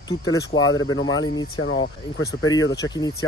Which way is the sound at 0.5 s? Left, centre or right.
Left.